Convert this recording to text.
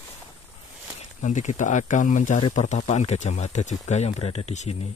Nanti kita akan mencari pertapaan Gajah Mada juga yang berada di sini.